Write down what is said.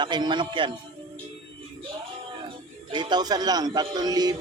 Laking manok yan. 3,000 lang, 3,000.